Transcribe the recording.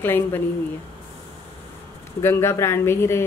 Line बनी हुई है, गंगा ब्रांड में ही रहे।